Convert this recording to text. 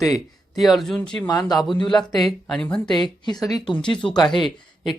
ती अर्जुनची मान दाबून देऊ लागते आणि म्हणते, ही सगळी तुमची चूक आहे. एक.